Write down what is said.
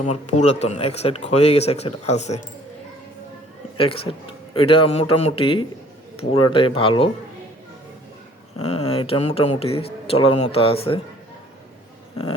আমার পুরাতন, এক সাইড ক্ষয়ে গেছে, এক সাইড আছে, এক সাইড এটা মোটামুটি পুরাটাই ভালো। হ্যাঁ, এটা মোটামুটি চলার মতো আছে।